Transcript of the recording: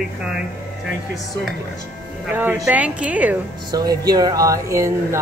Kind. Thank you so much. Oh, thank you. So if you're in